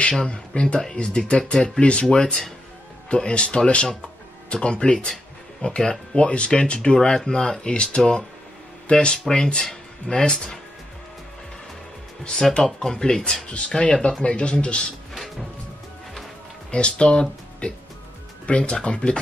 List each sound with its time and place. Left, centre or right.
0.0 s speech: left
1.8 s speech: left
7.6 s speech: left
12.6 s speech: centre
14.2 s speech: left
16.7 s speech: left